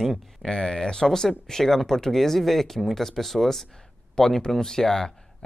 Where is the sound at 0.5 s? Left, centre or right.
Centre.